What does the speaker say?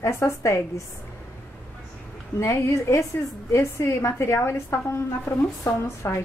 Essas tags, né? E esse material, eles estavam na promoção no site.